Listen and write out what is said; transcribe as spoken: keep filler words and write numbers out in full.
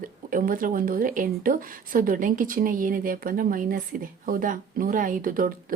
ಒಂಬತ್ತರಾಗ ಒಂದು ಹೋದರೆ ಎಂಟು. ಸೊ ದೊಡ್ಡಂಕಿ ಚಿಹ್ನೆ ಏನಿದೆಯಪ್ಪ ಅಂದರೆ ಮೈನಸ್ ಇದೆ, ಹೌದಾ? ನೂರ ಐದು ದೊಡ್ಡ.